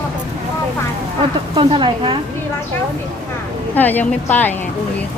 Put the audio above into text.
ต้นเท่าไหร่คะ 490ค่ะ ถ้ายังไม่ป้ายไงองค์หญิง